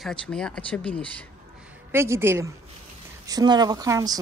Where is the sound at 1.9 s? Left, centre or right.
Centre.